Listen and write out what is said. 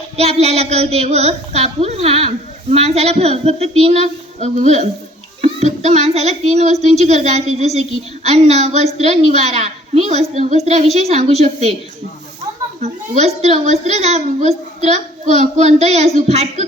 ते आपल्याला कळते. व कापूस हा माणसाला फक्त माणसाला तीन वस्तूंची गरज असते, जसे की अन्न, वस्त्र, निवारा. मी वस्त्राविषयी सांगू शकते. वस्त्र कोणतंही असू, फाटकं.